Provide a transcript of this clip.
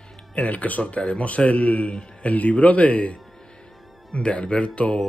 En el que sortearemos el libro de Alberto.